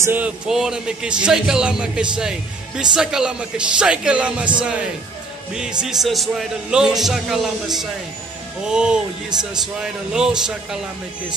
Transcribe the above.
For me ke shake lama ke say. Bisaka lama ke shake lama say. Be Jesus right the Lord shakalama say. Oh Jesus right the Lord shakalama ke.